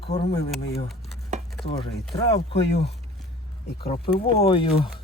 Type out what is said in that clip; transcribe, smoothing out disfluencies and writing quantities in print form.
Кормили ми його теж і травкою, і кропивою.